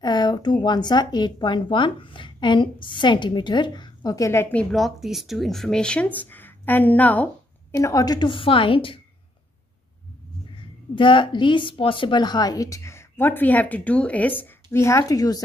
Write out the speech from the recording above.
2 ones are 8.1 and centimeter. Okay, let me block these two informations. And now in order to find the least possible height, what we have to do is we have to use